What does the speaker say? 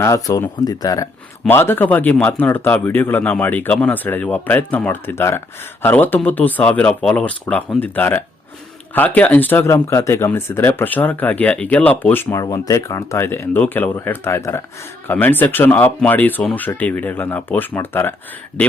ಸೋನು ಹೊಂದಿದ್ದಾರೆ. ಮಾದಕವಾಗಿ ಮಾತನಾಡುತ್ತಾ ವಿಡಿಯೋಗಳನ್ನ ಮಾಡಿ ಗಮನ ಸೆಳೆಯುವ ಪ್ರಯತ್ನ ಮಾಡುತ್ತಿದ್ದಾರೆ. 69,000 ಫಾಲೋವರ್ಸ್ ಕೂಡ ಹೊಂದಿದ್ದಾರೆ. ಆಕೆಯ ಇನ್ಸ್ಟಾಗ್ರಾಮ್ ಖಾತೆ ಗಮನಿಸಿದರೆ ಪ್ರಚಾರಕ್ಕಾಗಿ ಹೀಗೆಲ್ಲ ಪೋಸ್ಟ್ ಮಾಡುವಂತೆ ಕಾಣ್ತಾ ಇದೆ ಎಂದು ಕೆಲವರು ಹೇಳ್ತಾ ಇದ್ದಾರೆ. Comment section of ಮಾಡಿ ಸೋನು ಶೆಟ್ಟಿ ವಿಡಿಯೋಗಳನ್ನ ಪೋಸ್ಟ್ ಮಾಡ್ತಾರೆ.